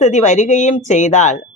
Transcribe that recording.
സ്ഥിതി വരികയും ചെയ്താൽ.